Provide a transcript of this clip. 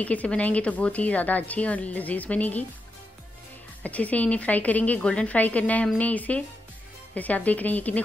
तरीके से बनाएंगे तो बहुत ही ज़्यादा अच्छी और लजीज बनेगी। अच्छे से इन्हें फ्राई करेंगे, गोल्डन फ्राई करना है हमने इसे। जैसे आप देख रहे हैं ये कितने।